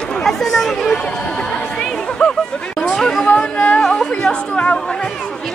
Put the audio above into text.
En zijn dan mijn broertjes. We horen gewoon overjas door oude mensen.